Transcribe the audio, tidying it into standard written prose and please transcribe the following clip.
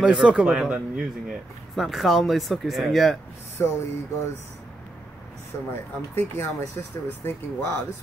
Never planned on using it. It's not chal no sukkah. You're saying, yeah. So he goes. So I'm thinking how my sister was thinking, wow, this